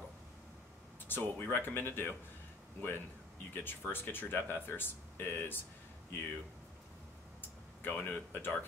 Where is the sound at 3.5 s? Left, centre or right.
Left.